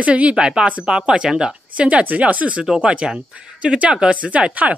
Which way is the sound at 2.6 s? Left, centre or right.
Centre.